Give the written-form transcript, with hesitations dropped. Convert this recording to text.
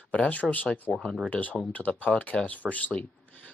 But AstroPsych 400 is home to the podcast for sleep.